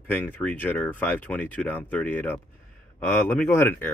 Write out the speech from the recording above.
Ping, 3 jitter, 522 down, 38 up. Let me go ahead and air.